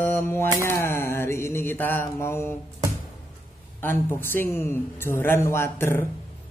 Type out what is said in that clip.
Semuanya, hari ini kita mau unboxing joran wader.